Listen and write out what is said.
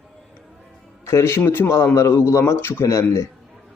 Karışımı tüm alanlara uygulamak çok önemli.